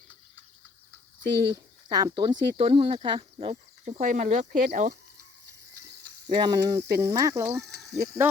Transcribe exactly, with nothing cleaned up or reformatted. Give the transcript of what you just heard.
สี่สามต้นสี่ต้นพุ่นนะคะเราจะค่อยมาเลือกเพศเอา เวลามันเป็นมากแล้วเรียกดอก